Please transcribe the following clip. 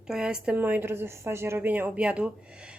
To ja jestem, moi drodzy, w fazie robienia obiadu.